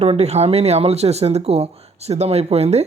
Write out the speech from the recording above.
హామీని అమలు చేసేందుకు సిద్ధమైపోయింది.